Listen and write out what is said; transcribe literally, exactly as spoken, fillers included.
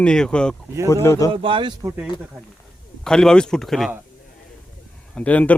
हे खो- खोदलं होतं? बावीस फूट आहे इथं खाली. खाली बावीस फूट खाली. हा. आणि त्यानंतर.